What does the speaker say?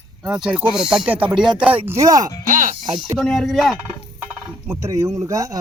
சரி கூப்பிடுற. தட்டே தபடியா ஜீவா தட்டு துணையா இருக்கிறியா? முத்திரை இவங்களுக்கா?